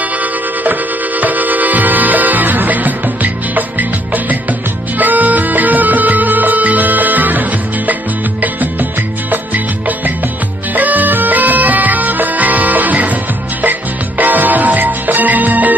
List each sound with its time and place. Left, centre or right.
1.2 s music: right